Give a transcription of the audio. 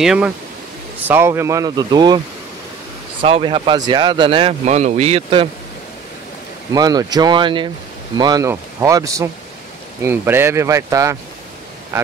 Cima. Salve, mano Dudu. Salve, rapaziada, né? Mano Ita, mano Johnny, mano Robson. Em breve vai estar.